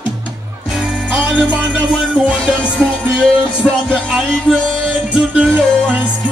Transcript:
All the man that went know them smoke the herbs from the high grade to the lowest.